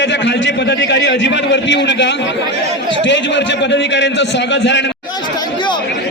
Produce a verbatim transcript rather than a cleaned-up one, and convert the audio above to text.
खालचे पदाधिकारी अजिबात वरती येऊ नका. स्टेजवरच्या पदाधिकाऱ्यांचं स्वागत झाल्यानंतर.